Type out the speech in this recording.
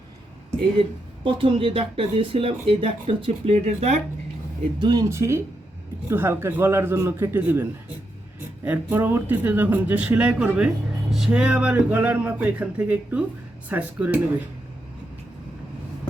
এই যে প্রথম যে দাগটা দিয়েছিলাম, এই দাগটা হচ্ছে প্লেটের দাগ। এই 2 ইঞ্চি একটু হালকা গলার জন্য কেটে দিবেন। এর পরবর্তীতে যখন যে সেলাই করবে সে আবার ওই গলার মাপে এখান থেকে একটু সাইজ করে নেবে।